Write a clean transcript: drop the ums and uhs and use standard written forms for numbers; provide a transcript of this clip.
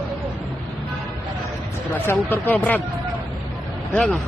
Disgrasya ang motor ko, Brad. Ayan, oh.